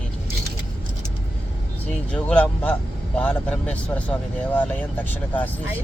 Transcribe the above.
శ్రీ జోగులాంబ బాలబ్రహ్మేశ్వర స్వామి దేవాలయం, దక్షిణ కాశీ.